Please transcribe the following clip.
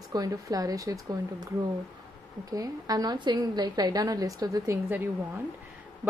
It's going to flourish, it's going to grow. Okay, I'm not saying like write down a list of the things that you want,